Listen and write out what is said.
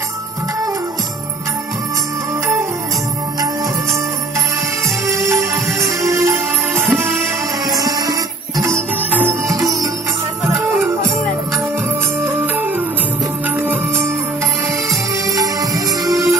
(no speech)